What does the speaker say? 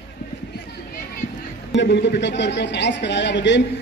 ने बॉल को पिकअप कर पास कराया अगेन।